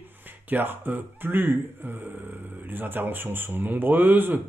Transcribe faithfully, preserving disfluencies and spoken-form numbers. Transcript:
Car euh, plus euh, les interventions sont nombreuses,